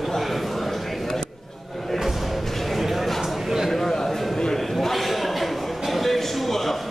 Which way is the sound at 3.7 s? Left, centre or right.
Centre.